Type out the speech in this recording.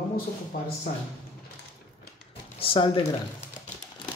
Vamos a ocupar sal, sal de grano.